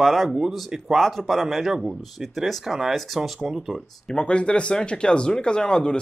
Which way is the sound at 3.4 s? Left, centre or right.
Centre.